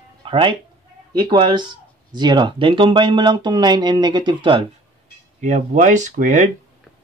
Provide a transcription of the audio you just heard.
Alright? Equals 0. Then, combine mo lang tong 9 and negative 12. You have y squared.